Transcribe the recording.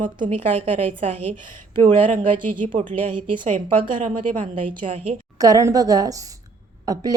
मग तुम्ही काय करायचं आहे, पिवळ्या रंगाची जी पोटली आहे ती स्वयंपाकघरामध्ये बांधायची आहे. कारण बघा, आपल्या.